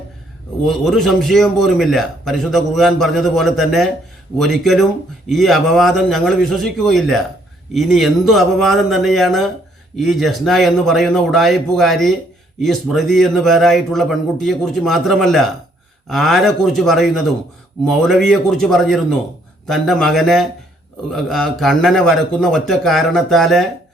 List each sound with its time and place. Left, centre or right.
0.6 s a man's voice: centre